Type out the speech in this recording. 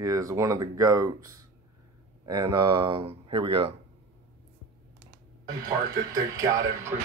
Is one of the GOATs. And here we go. Part that they've got to improve.